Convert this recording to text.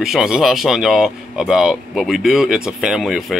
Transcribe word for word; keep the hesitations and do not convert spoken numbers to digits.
Showing. So that's what I was showing y'all about what we do. It's a family affair.